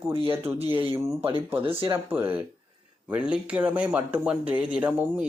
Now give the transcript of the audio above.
உரிய துதியையும் படிப்பது சிறப்பு. வெள்ளிக்கிழமை மட்டுமன்றி தினமும்.